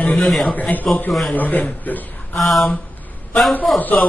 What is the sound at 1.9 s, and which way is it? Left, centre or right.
Speech, left.